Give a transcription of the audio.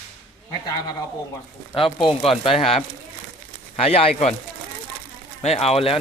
ให้ตาพาไปเอาโปงก่อน เอาโป่งก่อนไปหา ยายก่อน ไม่เอาแล้ว